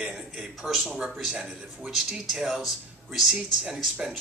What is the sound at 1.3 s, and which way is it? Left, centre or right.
Speech, centre.